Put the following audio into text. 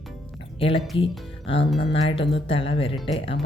ഇളക്കി നന്നായിട്ടൊന്ന് തിള വരട്ടെ.